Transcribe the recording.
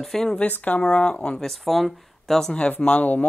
The thing, this camera on this phone doesn't have manual mode.